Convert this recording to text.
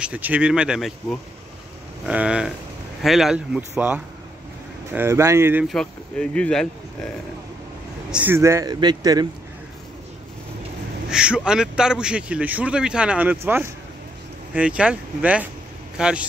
İşte çevirme demek bu. Helal mutfağı. Ben yedim, çok güzel. Siz de beklerim. Şu anıtlar bu şekilde. Şurada bir tane anıt var. Heykel ve karşı.